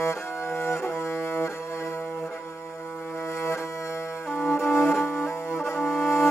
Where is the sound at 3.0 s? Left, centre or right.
Left.